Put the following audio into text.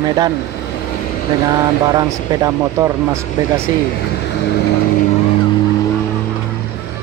Medan dengan barang sepeda motor masuk bagasi.